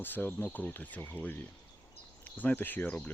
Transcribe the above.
Все одно крутиться в голові. Знаєте, що я роблю?